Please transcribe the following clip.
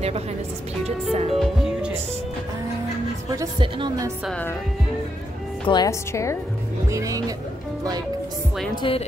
There behind us is Puget Sound. Puget. And we're just sitting on this glass chair, leaning like slanted.